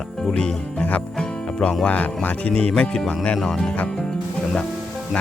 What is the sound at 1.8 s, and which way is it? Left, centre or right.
Speech, left.